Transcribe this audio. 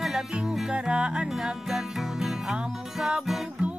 Labing karaan nga garbo ning among kabungturan.